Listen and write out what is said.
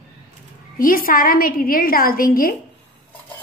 ये सारा मटेरियल डाल देंगे।